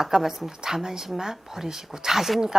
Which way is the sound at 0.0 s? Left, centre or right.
Centre.